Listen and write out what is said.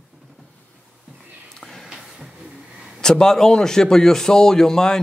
It's about ownership of your soul, your mind,